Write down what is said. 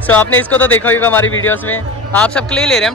सो आपने इसको तो देखा ही होगा हमारी वीडियोस में। आप सब क्ले ले रहे हैं।